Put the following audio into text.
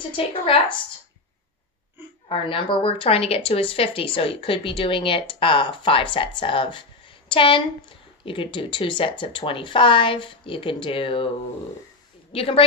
To take a rest. Our number we're trying to get to is 50, so you could be doing it 5 sets of 10. You could do 2 sets of 25. You can break.